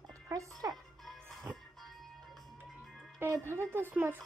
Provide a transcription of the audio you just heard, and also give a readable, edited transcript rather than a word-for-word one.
Let's press start. I put it this much.